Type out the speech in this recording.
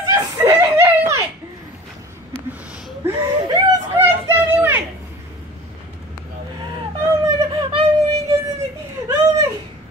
Just sitting there, he went. He was scratched down, he went. Oh my God, I'm weak as a. Oh my.